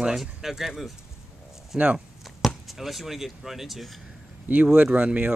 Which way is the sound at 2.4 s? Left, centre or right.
Centre.